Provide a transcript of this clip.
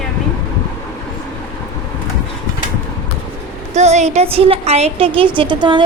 আমি। তো এটা ছিল আরেকটা গিফট যেটা তোমাদের।